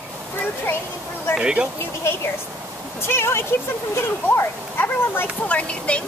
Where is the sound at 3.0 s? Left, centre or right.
Left.